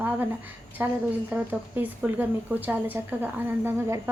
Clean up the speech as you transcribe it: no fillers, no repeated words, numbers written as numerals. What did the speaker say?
భావన. చాలా రోజుల తర్వాత ఒక పీస్ఫుల్గా మీకు చాలా చక్కగా ఆనందంగా గడప.